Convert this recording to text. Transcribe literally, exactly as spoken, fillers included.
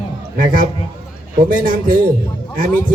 นะครับ ผมแนะนำคืออาร์มี